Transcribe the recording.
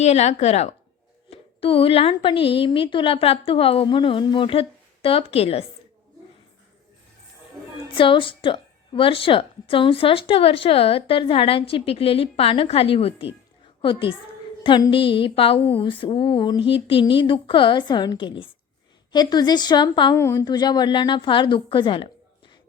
करावं. तू लहानपणी मी तुला प्राप्त व्हावं म्हणून मोठं तप केलंस. 64 वर्ष तर झाडांची पिकलेली पानं खाली होतीस. थंडी, पाऊस, ऊन ही तिन्ही दुःख सहन केलीस. हे तुझे श्रम पाहून तुझ्या वडिलांना फार दुःख झालं.